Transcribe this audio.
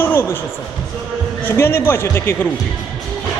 Робиш оце? Щоб я не бачив таких рухів.